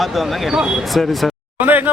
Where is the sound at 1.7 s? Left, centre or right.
Right.